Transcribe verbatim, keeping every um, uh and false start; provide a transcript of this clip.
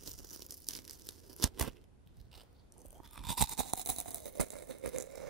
(no speech)